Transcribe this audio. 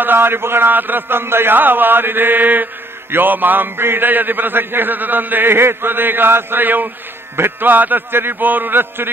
రిపుగణాత్రస్తందయా వారిదే. యో మాం పీడయతి ప్రసఖ్య సతతం దేహే త్వదేకాశ్రయం భిత్వా తస్య రిపోరురశ్చురి.